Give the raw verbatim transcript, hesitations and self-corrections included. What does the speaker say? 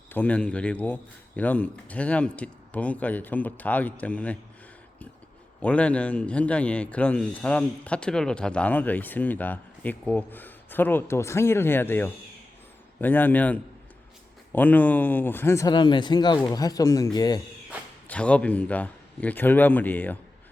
도면 그리고 이런 세세한 부분까지 전부 다 하기 때문에 원래는 현장에 그런 사람 파트별로 다 나눠져 있습니다. 있고 서로 또 상의를 해야 돼요. 왜냐하면 어느 한 사람의 생각으로 할 수 없는 게 작업입니다. 이게 결과물이에요.